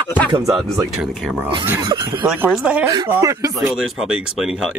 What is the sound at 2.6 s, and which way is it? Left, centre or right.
Speech, centre.